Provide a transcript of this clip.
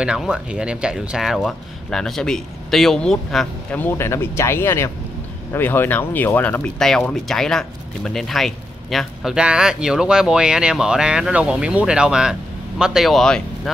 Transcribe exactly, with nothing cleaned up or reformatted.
Nóng á, thì anh em chạy đường xa rồi á là nó sẽ bị tiêu mút ha, cái mút này nó bị cháy anh em, nó bị hơi nóng nhiều là nó bị teo, nó bị cháy đó, thì mình nên thay nha. Thực ra á, nhiều lúc cái boe anh em mở ra nó đâu còn miếng mút này đâu mà mất tiêu rồi. Nó.